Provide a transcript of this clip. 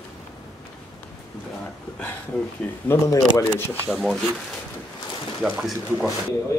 Ok. Non, non, mais on va aller chercher à manger. Et après, c'est tout quoi.